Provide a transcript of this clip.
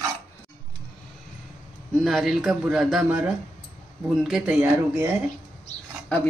नारियल का बुरादा हमारा भून के तैयार हो गया है। अब।